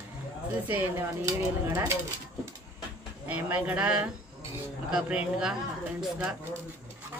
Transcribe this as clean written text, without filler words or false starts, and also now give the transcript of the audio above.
చూసేయండి వాళ్ళ వీడియోలు కూడా. ఆ అమ్మాయి కూడా ఒక ఫ్రెండ్గా, ఫ్రెండ్స్గా.